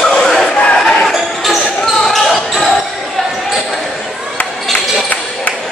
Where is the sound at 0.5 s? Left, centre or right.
Left.